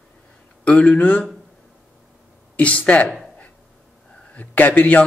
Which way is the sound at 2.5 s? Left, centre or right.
Left.